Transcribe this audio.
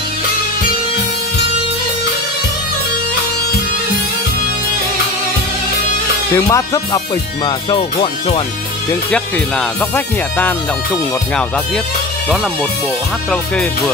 Tiếng bass rất ập ịch mà sâu gọn tròn, tiếng chép thì là róc rách nhẹ tan, giọng trung ngọt ngào da diết. Đó là một bộ hát karaoke vừa.